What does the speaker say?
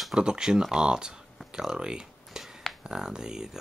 Production Art Gallery. And there you go.